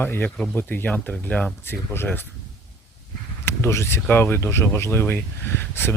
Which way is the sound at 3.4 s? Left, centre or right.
Left.